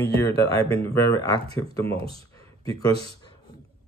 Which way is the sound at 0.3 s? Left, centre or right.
Right.